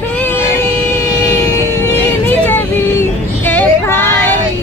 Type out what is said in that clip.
नीचे भी। ए भाई।